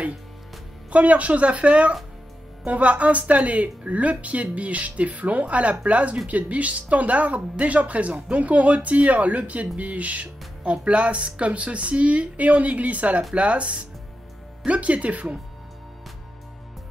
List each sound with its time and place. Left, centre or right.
0.9 s speech: right